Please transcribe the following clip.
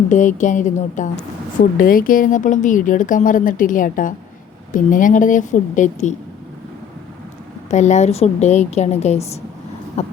Food കഴിക്കാനിരുന്നു കേട്ടാ. Food കഴിക്കാതിരുന്നപ്പോഴും video എടുക്കാൻ മറന്നിട്ടില്ല കേട്ടാ. പിന്നെ ഞങ്ങളുടെ ഫുഡ് എത്തി. അപ്പം എല്ലാവരും ഫുഡ് കഴിക്കുകയാണ് ഗൈസ്.